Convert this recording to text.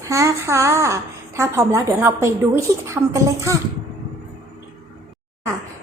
5 ค่ะ ถ้าพร้อมแล้วเดี๋ยวเราไปดูวิธีทำกันเลยค่ะ